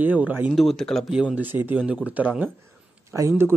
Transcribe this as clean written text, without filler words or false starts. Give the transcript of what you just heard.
ஒரு 5 கொத்து கலப்பையே வந்து சேர்த்து வந்து கொடுத்துறாங்க. 5.